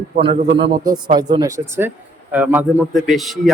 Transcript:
15 জনের মধ্যে 6 জন এসেছে, মাঝে মধ্যে বেশি।